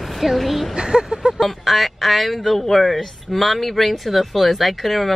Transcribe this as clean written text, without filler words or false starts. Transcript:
Silly. I'm the worst. Mommy brain to the fullest. I couldn't remember.